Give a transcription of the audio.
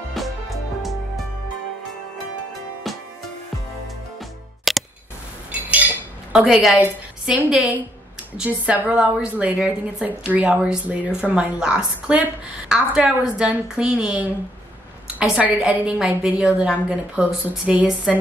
Okay guys, same day, just several hours later. I think it's like 3 hours later from my last clip. After I was done cleaning, I started editing my video that I'm gonna post. So today is Sunday.